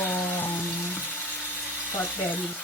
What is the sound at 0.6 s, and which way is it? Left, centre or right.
Frying, left.